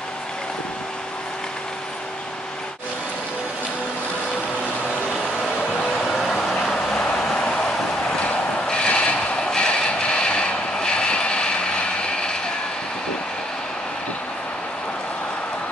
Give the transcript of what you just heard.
(no speech)